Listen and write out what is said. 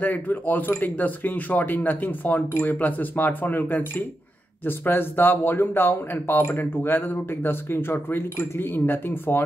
It will also take the screenshot in Nothing Phone 2a Plus smartphone. You can see, just press the volume down and power button together to take the screenshot really quickly in Nothing Phone.